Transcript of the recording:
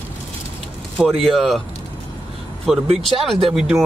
For the big challenge that we doing.